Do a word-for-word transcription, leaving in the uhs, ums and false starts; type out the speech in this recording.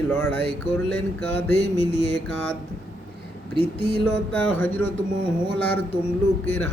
লড়াই করলেন কাঁধে মিলিয়ে কাঁধ। প্রীতিলতা হজরত মহল আর তমলুকের।